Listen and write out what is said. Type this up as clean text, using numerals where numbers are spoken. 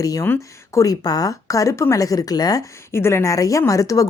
தெரியும். குறிப்பாக கருப்பு மிளகு இருக்குல்ல, இதில் நிறைய மருத்துவ.